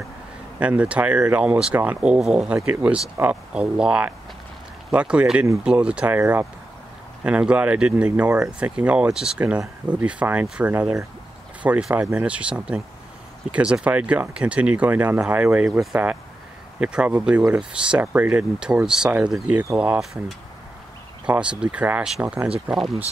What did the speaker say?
And the tire had almost gone oval, like it was up a lot. Luckily I didn't blow the tire up, and I'm glad I didn't ignore it, thinking, oh, it's just gonna, it'll be fine for another 45 minutes or something. Because if I had continued going down the highway with that, it probably would have separated and tore the side of the vehicle off and possibly crashed and all kinds of problems.